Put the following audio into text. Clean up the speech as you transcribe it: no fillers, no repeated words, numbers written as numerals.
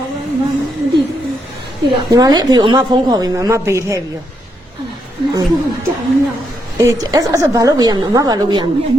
မသိဘူးဒီတော့ ညီမလေးအဖေကိုအမဖုန်းခေါ်ပေးမယ်အမဘေးထည့်ပြီးတော့ ဟာလားအမခုကကြာရင်ရောက် အေးအဲ့ဘာလုပ်ပေးရမလဲအမဘာလုပ်ပေးရမလဲ။